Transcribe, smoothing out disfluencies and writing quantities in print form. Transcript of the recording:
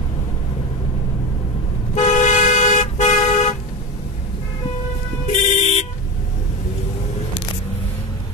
(no speech)